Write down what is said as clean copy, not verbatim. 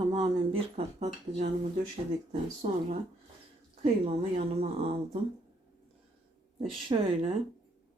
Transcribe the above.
Tamamen bir kat patlıcanımı döşedikten sonra kıymamı yanıma aldım. Ve şöyle.